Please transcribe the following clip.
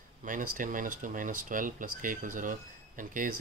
Minus 10 minus 2 minus 12 plus k equals 0, and k is